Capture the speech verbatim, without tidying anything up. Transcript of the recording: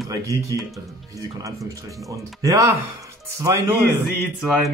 Raigeki, also Risiko in Anführungsstrichen. Und ja, zwei null. Easy zwei null.